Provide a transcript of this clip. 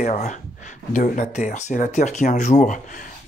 De la Terre. C'est la Terre qui un jour